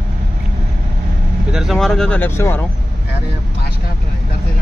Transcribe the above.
इधर से मारो चाचा, लेफ्ट से मारो। अरे पास का इधर से।